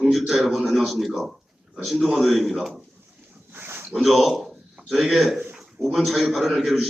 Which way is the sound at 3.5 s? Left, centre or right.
Right.